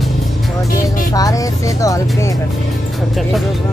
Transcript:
और ये तो सारे से तो हल्के हैं। अच्छा, सब।